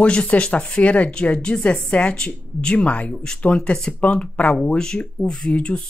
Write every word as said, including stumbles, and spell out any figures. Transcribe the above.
Hoje, sexta-feira, dia dezessete de maio. Estou antecipando para hoje o vídeo.